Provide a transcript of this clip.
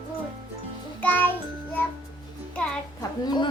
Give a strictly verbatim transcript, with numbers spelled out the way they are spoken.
ไก่ยับกัด ขับนู่น.